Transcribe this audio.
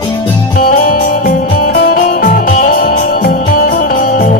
(no speech)